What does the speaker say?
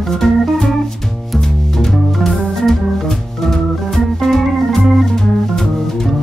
(no speech)